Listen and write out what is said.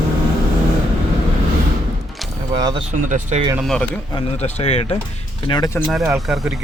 അപ്പോൾ ആദർശ് ഒന്ന് test drive ചെയ്യണമെന്ന് പറഞ്ഞു. അവനൊന്ന് ടെസ്റ്റ് ഡ്രൈവ് ചെയ്യട്ടെ. പിന്നെ അവിടെ ചെന്നാൽ ആൾക്കാർക്കൊരു